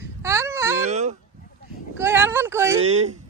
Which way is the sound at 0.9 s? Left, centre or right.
Centre.